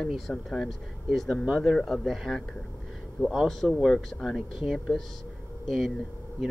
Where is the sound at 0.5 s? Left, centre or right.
Centre.